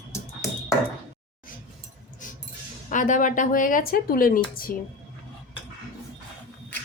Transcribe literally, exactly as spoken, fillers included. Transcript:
আদা বাটা হয়ে গেছে, তুলে নিচ্ছি।